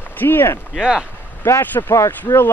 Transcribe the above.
Tian. Yeah. Bachelor Park's real